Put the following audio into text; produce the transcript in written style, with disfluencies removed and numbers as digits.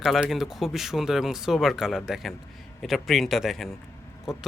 Colour কিন্তু খুবই সুন্দর এবং সোবার কালার। দেখেন এটা প্রিন্টটা দেখেন কত।